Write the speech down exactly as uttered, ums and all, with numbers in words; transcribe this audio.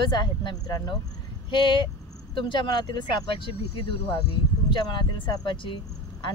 आहेत ना मित्रांनो, हे तुमच्या मनातील सापाची भीती दूर व्हावी, तुमच्या मनातील सापाची.